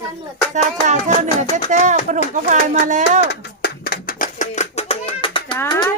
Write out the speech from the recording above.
ชาชาชาวเหนือแต้ๆเอากระถงกระพายมาแล้ว จ้า